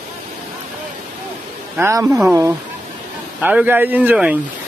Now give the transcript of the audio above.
Amo. Are you guys enjoying?